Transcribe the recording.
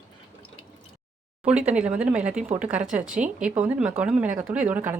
புளி தண்ணியில் வந்து நம்ம எல்லாத்தையும் போட்டு கரைச்சாச்சு. இப்போ வந்து நம்ம குழம்பு மிளகாத்தூள் இதோட கலந்து.